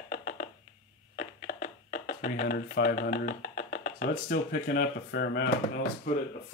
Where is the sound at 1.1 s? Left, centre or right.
Left.